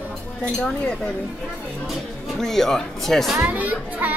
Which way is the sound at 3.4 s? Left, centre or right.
Right.